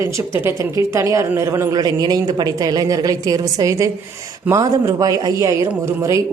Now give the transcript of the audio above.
Internship திட்டத்தின் கீழ் தனியார் நிறுவனங்களுடன் இணைந்து படித்த இளைஞர்களை தேர்வு செய்து மாதம் ரூபாய் 5000 ஒரு முறை.